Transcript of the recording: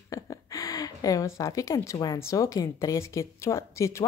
ايوا صافي كنتوانسو، كاين الدريات.